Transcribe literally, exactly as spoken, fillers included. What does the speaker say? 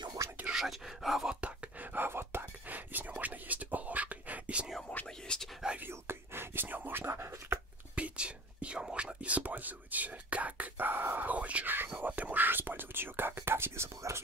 Можно держать а вот так, а вот так. Из нее можно есть ложкой, из нее можно есть вилкой, из нее можно пить. Ее можно использовать как а, хочешь. Вот ты можешь использовать ее как, как тебе заблагорассудится.